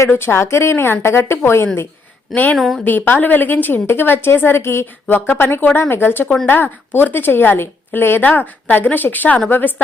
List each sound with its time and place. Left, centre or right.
0.1 s a woman's voice: left
2.3 s a woman's voice: left
2.6 s a woman's voice: centre
2.8 s a woman's voice: left
5.0 s a woman's voice: left